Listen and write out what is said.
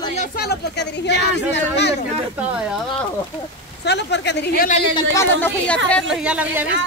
Yo solo porque dirigió la lista al palo. Que no estaba ahí abajo. Solo porque dirigió la lista al palo, no fui a traerlos y ya la había visto.